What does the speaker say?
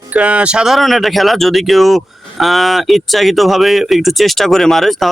সাধারণ একটা খেলা, যদি কেউ ইচ্ছাকৃতভাবে একটু চেষ্টা করে মারে তাহলে।